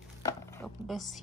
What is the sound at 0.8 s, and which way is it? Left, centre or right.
Speech, centre.